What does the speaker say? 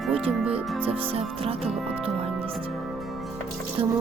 Потім би це все втратило актуальність. Тому